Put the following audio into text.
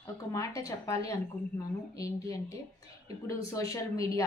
ఒక మాట చెప్పాలి అనుకుంటున్నాను. ఏంటి అంటే, ఇప్పుడు సోషల్ మీడియా.